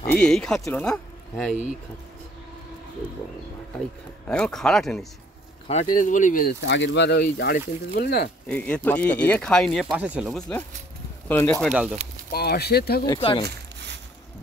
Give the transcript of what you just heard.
এই খাচ্ছিল না? হ্যাঁ, এই খাচ্ছে, বাটাই খাচ্ছে। এখন খাড়া টেনেছে। খাড়া টেনেছে বলেই বেঁধেছে। আগের বার ওই আড়ে টেনেছে বলে না, এ তো এ খাইনি, এ পাশে ছিল বুঝলে। চলো নেক্সট ডাল দাও। পাশে থাকুক।